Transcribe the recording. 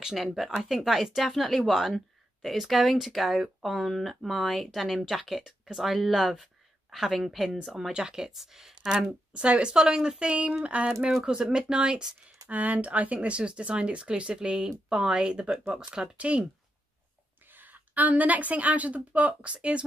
In, but I think that is definitely one that is going to go on my denim jacket because I love having pins on my jackets. So it's following the theme, Miracles at Midnight, and I think this was designed exclusively by the BookBox Club team. And the next thing out of the box is